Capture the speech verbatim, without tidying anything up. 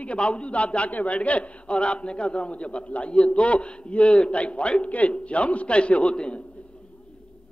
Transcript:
के बावजूद आप जाके बैठ गए और आपने कहा जरा मुझे बतलाइए तो ये टाइफाइड के जर्म्स कैसे होते हैं।